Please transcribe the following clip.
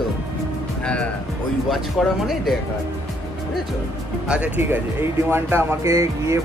হ্যাঁ, ওই ওয়াচ করা মানেই দেখা, বুঝেছো? আচ্ছা ঠিক আছে, এই ডিমান্ডটা আমাকে গিয়ে।